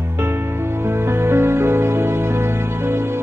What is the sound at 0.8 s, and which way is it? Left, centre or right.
Music, right.